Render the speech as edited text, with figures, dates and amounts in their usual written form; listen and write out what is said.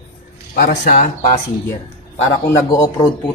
Para sa passenger. Para kung nag-off-road po.